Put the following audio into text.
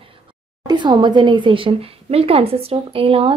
What is homogenization? Milk consists of a large